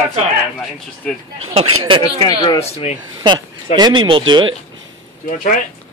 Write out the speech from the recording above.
I'm not interested. Okay. That's kind of gross to me. Emmy will do it. Do you want to try it?